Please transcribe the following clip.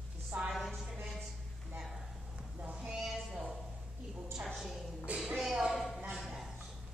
The side instruments, never. No hands, no people touching the rail, none of that.